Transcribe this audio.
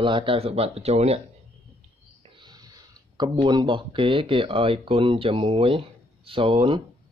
ឡា90វ៉ាត់បញ្ចូលនេះក្បួនរបស់គេគេឲ្យគុណជាមួយ0។